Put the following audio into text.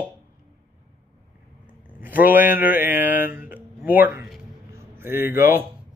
Verlander and Morton. There you go.